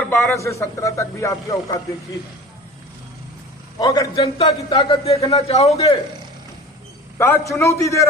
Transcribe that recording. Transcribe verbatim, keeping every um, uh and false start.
बारह से सत्रह तक भी आपकी औकात देखी है। और अगर जनता की ताकत देखना चाहोगे तो आज चुनौती दे।